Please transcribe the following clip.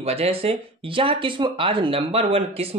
वजह से यह किस्म आज नंबर 1 किस्म।